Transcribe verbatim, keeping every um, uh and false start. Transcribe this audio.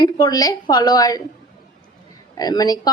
করলে ফলোয়ার মানে।